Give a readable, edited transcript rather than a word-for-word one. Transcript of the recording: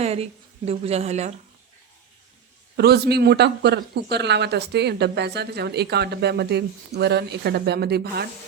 तयारी देवपूजा झाल्यावर. रोज मी मोठा कुकर लावत असते डब्याचा. त्याच्यामध्ये एका डब्यामध्ये वरण, एका डब्यामध्ये भात.